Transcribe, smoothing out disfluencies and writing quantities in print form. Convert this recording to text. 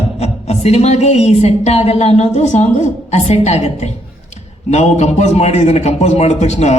ಸಿನಿಮಾಗೆ ಈ ಸೆಟ್ ಆಗಲ್ಲ ಅನ್ನೋದು ಸಾಂಗು ಅಸೆಟ್ ಆಗುತ್ತೆ. ನಾವು ಕಂಪೋಸ್ ಮಾಡಿ, ಇದನ್ನ ಕಂಪೋಸ್ ಮಾಡಿದ ತಕ್ಷಣ.